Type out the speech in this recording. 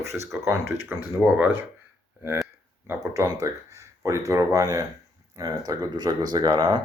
Wszystko kończyć, kontynuować. Na początek politurowanie tego dużego zegara.